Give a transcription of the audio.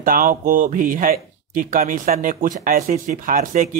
नेताओं को भी है कि कमीशन ने कुछ ऐसी सिफारिशें की।